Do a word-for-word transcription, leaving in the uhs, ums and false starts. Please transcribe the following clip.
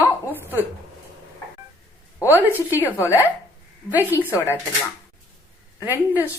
உப்பு, ஒரு சிட்டிகை போல பேக்கிங் சோடா எடுத்துக்கலாம். ரெண்டு.